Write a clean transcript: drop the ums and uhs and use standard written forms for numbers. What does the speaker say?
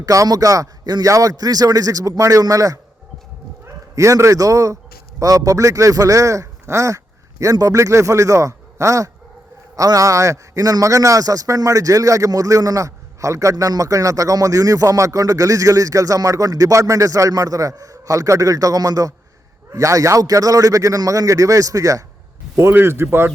ಕಾಮುಕ ಇವ್ನು ಯಾವಾಗ 376 ಬುಕ್ ಮಾಡಿ ಇವನ ಮೇಲೆ. ಏನ್ರಿ ಇದು ಪಬ್ಲಿಕ್ ಲೈಫಲ್ಲಿ? ಹಾಂ, ಏನು ಪಬ್ಲಿಕ್ ಲೈಫಲ್ಲಿ ಇದು? ಹಾಂ, ಅವನ ಈ ನನ್ನ ಮಗನ ಸಸ್ಪೆಂಡ್ ಮಾಡಿ ಜೈಲ್ಗೆ ಹಾಕಿ ಮೊದಲು ಇವನನ್ನು. ಹಲ್ಕಟ್ ನನ್ನ ಮಕ್ಕಳನ್ನ ತಗೊಂಬಂದು ಯೂನಿಫಾರ್ಮ್ ಹಾಕ್ಕೊಂಡು ಗಲೀಜು ಗಲೀಜು ಕೆಲಸ ಮಾಡ್ಕೊಂಡು ಡಿಪಾರ್ಟ್ಮೆಂಟ್ ಹೆಸರು ಹಾಳು ಮಾಡ್ತಾರೆ. ಹಲ್ಕಟ್ಗಳು ತೊಗೊಂಬಂದು ಯಾವ ಕೆಡ್ದಲ್ಲಿ ಹೊಡಿಬೇಕು ನನ್ನ ಮಗನಿಗೆ, ಡಿವೈಎಸ್ಪಿಗೆ? Police department.